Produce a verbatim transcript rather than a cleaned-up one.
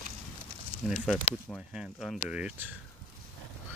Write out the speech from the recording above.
And if I put my hand under it,